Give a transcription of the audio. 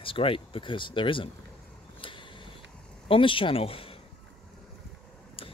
It's great because there isn't. On this channel,